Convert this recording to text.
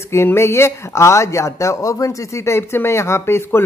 Screen में ये आ जाता है। और फ्रेंड्स इसी टाइप से मैं यहाँ पे इसको